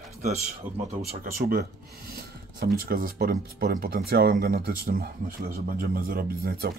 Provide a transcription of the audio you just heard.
Też od Mateusza Kaszuby. Samiczka ze sporym potencjałem genetycznym. Myślę, że będziemy zrobić z niej całkiem